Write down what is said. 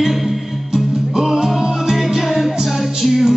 Oh, they can't touch you.